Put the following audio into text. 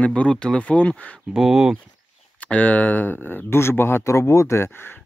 Не беру телефон, бо дуже багато роботи.